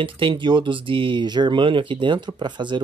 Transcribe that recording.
A gente tem diodos de germânio aqui dentro para fazer